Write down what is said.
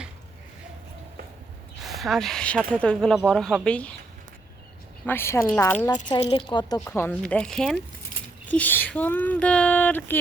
আর সাথে তো ওইগুলো বড় হবেই। মাশাআল্লাহ, আল্লাহ চাইলে কতক্ষণ। দেখেন কি সুন্দর কি।